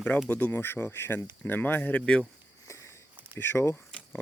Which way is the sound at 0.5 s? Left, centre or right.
Left.